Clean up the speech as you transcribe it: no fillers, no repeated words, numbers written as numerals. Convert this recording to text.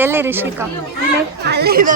ಎಲ್ಲಿ ರಿಷಿಕಾ?